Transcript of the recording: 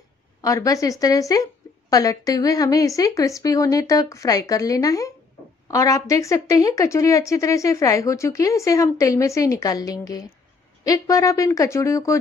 और बस इस तरह से पलटते हुए हमें इसे क्रिस्पी होने तक फ्राई कर लेना है। और आप देख सकते हैं कचौड़ी अच्छी तरह से फ्राई हो चुकी है। इसे हम तेल में से ही निकाल लेंगे। एक बार आप इन कचौड़ियों को